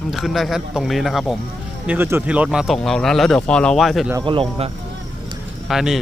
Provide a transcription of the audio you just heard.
มันจะขึ้นได้แค่ตรงนี้นะครับผมนี่คือจุดที่รถมาส่งเรานะแล้วเดี๋ยวพอเราไหว้เสร็จแล้วก็ลงนะ ไปนี่